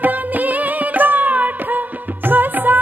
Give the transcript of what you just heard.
गाठ कसा.